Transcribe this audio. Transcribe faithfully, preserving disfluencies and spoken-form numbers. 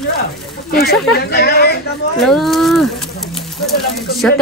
Đi sát đó. Lư. Sửa.